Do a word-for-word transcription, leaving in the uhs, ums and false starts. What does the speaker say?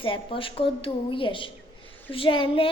Це пошкодуєш. Вже не.